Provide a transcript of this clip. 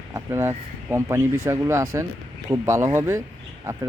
আপনারা কোম্পানি ভিসাগুলো আসেন, খুব ভালো হবে। আপনারা।